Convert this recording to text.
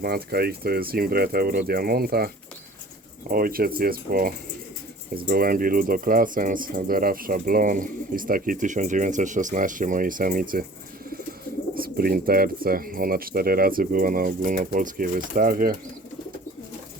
Matka ich to jest Inbred Eurodiamonta. Ojciec jest z gołębi Ludo Claessens, Deraf Szablon i z takiej 1916 mojej samicy Sprinterce. Ona 4 razy była na ogólnopolskiej wystawie.